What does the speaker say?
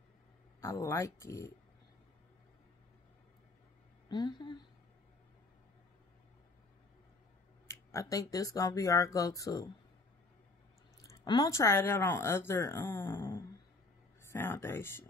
I like it. I think this gonna be our go-to. I'm gonna try it out on other foundations.